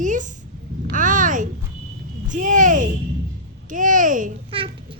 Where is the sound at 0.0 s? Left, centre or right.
Right.